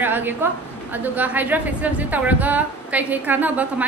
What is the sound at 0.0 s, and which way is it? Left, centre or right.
A woman's voice, centre.